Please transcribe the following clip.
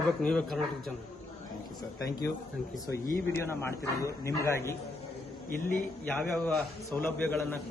ನೀವೇ ಕರ್ನಾಟಕ ಜನ. Thank you sir, thank you. Thank you. So ಈ ವಿಡಿಯೋನ ಮಾಡ್ತಿರೋದು ನಿಮಗಾಗಿ. ಇಲ್ಲಿ ಯಾವ್ಯಾವ ಸೌಲಭ್ಯಗಳನ್ನು.